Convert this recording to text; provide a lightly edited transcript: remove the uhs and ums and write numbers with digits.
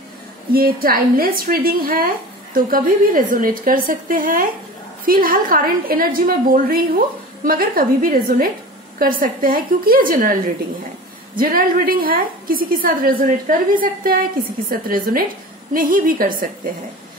ये timeless reading है तो कभी भी रेजोनेट कर सकते हैं। फिलहाल करंट एनर्जी में बोल रही हूँ, मगर कभी भी रेजोनेट कर सकते हैं क्योंकि ये जनरल रीडिंग है। जनरल रीडिंग है, किसी के साथ रेजोनेट कर भी सकते हैं, किसी के साथ रेजोनेट नहीं भी कर सकते हैं।